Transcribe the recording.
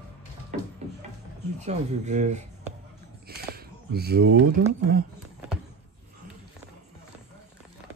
Niet zo succes. Zo dan.